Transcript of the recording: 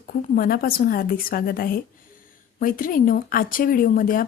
खूप मनापासून हार्दिक स्वागत आहे. मैत्रिणींनो, आजच्या व्हिडिओमध्ये.